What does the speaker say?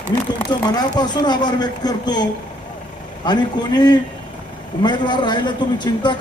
मी तुमचं मनापासून आभार व्यक्त करतो आणि कोणी उमेदवार राहिलं तुम्ही चिंता.